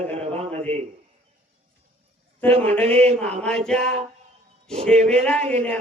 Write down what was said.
गर्भामध्ये. तर मंडळी, मामाच्या सेवेला गेल्या.